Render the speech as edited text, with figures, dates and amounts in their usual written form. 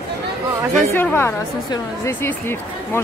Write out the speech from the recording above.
Asansör var, asansör var. Здесь есть лифт. Можно.